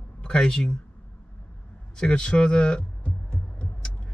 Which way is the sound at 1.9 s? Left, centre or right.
Centre.